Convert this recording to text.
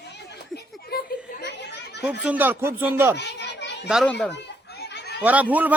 খুব সুন্দর, খুব সুন্দর, দারুণ দারুণ। ওরা ভুল।